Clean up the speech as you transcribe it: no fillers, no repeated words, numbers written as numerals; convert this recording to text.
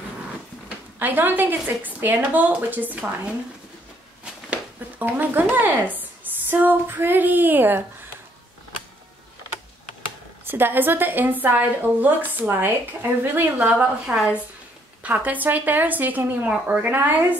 I don't think it's expandable, which is fine. But oh my goodness, so pretty. So that is what the inside looks like. I really love how it has pockets right there so you can be more organized.